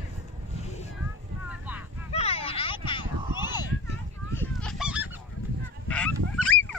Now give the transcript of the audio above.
上来。